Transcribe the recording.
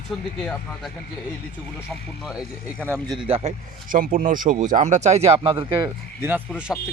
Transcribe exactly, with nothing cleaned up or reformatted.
পিছন দিকে আপনারা দেখেন যে এই লিচুগুলো সম্পূর্ণ, এই যে এখানে আমি যদি দেখাই, সম্পূর্ণ সবুজ। আমরা চাই যে আপনাদেরকে দিনাজপুরের সব থেকে।